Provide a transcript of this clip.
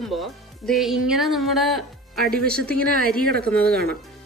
ദേ ഇങ്ങനെ നമ്മുടെ അടിവശത്ത് ഇങ്ങനെ അരി കിടക്കുന്നത് കാണാം.